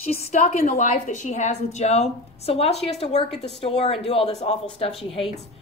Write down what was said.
She's stuck in the life that she has with Joe. So while she has to work at the store and do all this awful stuff she hates,